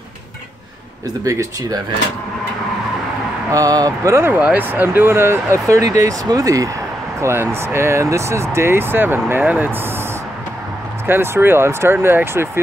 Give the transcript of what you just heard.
Is the biggest cheat I've had. But otherwise, I'm doing a 30-day smoothie cleanse, and this is day 7, man. It's kind of surreal. I'm starting to actually feel.